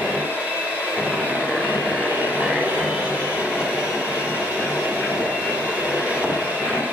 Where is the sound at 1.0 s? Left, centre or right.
Right.